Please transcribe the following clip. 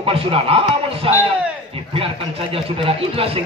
Sudah, namun sayang dibiarkan saja saudara Indra Sing.